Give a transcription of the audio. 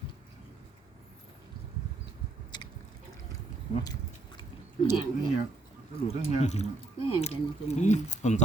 แห้ง เฮียก็หลุดทั้งเฮีย คือแห้งกันนี่ ผม